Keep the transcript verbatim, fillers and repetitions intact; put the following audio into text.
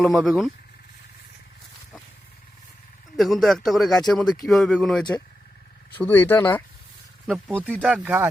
লম্বা বেগুন। দেখুন তো একটা করে গাছের মধ্যে কিভাবে বেগুন হয়েছে। শুধু এটা না, না প্রতিটা গাছ।